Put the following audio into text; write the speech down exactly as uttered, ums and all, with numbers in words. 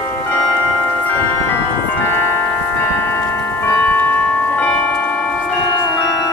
(no speech)